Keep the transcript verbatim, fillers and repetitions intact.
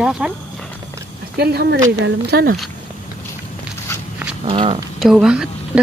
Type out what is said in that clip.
Ya kan? Pasti Ilham ada di dalam sana. Ah. Jauh banget. Udah.